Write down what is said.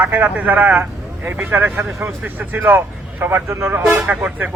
আখেরাতে যারা এই বিচারের সাথে সংশ্লিষ্ট ছিল সবার জন্য অপেক্ষা করছে।